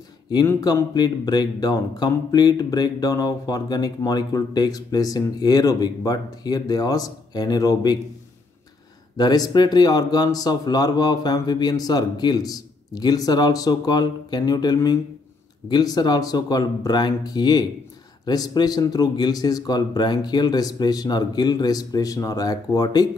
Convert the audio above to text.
Incomplete breakdown. Complete breakdown of organic molecule takes place in aerobic, but here they ask anaerobic. The respiratory organs of larvae of amphibians are gills. Gills are also called, can you tell me? Gills are also called branchiae. Respiration through gills is called branchial respiration or gill respiration or aquatic.